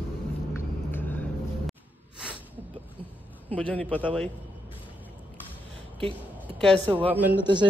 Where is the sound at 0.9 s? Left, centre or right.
Centre.